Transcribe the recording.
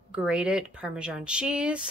Grated Parmesan cheese.